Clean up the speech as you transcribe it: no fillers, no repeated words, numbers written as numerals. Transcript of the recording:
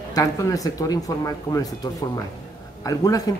Tanto en el sector informal como en el sector formal. Alguna gente